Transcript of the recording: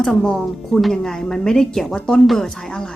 จะมองคุณยังไง มันไม่ได้เกี่ยวว่าต้นเบอร์ใช้อะไร